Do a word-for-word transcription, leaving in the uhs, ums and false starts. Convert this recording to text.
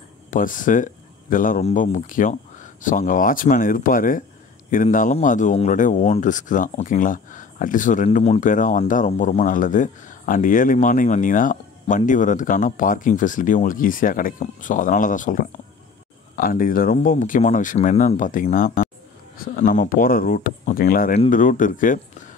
Purse இதெல்லாம் ரொம்ப முக்கியம். ஸோ அங்கே வாட்ச்மேன் இருப்பார், இருந்தாலும் அது உங்களுடைய ஓன் ரிஸ்க் தான், ஓகேங்களா? அட்லீஸ்ட் ஒரு ரெண்டு மூணு பேராக வந்தால் ரொம்ப ரொம்ப நல்லது. And early morning வந்தீங்கன்னா வண்டி வர்றதுக்கான பார்க்கிங் ஃபெசிலிட்டி உங்களுக்கு ஈஸியாக கிடைக்கும். ஸோ அதனால தான் சொல்கிறேன். அண்ட் இதில் ரொம்ப முக்கியமான விஷயம் என்னன்னு பார்த்தீங்கன்னா, நம்ம போகிற ரூட், ஓகேங்களா? ரெண்டு ரூட் இருக்குது.